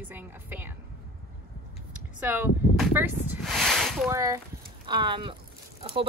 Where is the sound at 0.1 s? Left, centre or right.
Centre.